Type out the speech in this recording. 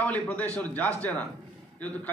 ಕರಾವಳಿ ಪ್ರದೇಶದವರು ಜಾಸ್ತಿ ಜನ ಇವತ್ತು.